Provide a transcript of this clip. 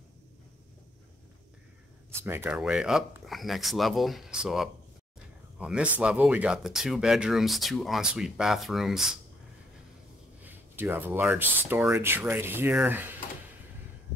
Let's make our way up, next level. So up on this level, we got the 2 bedrooms, 2 ensuite bathrooms. Do have a large storage right here.